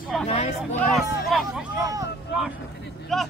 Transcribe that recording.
Nice, boys.